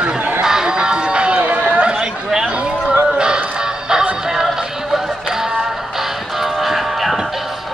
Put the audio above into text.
Can I grab you?